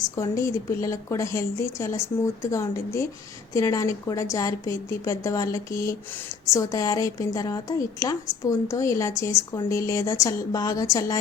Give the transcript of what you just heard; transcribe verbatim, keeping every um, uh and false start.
చేసుకోండి. ఇది పిల్లలకు కూడా హెల్తీ, చాలా స్మూత్గా ఉంటుంది, తినడానికి కూడా జారిపోయిద్ది పెద్దవాళ్ళకి. సో తయారైపోయిన తర్వాత ఇట్లా స్పూన్తో ఇలా చేసుకోండి, లేదా చల్ల బాగా చల్లారి.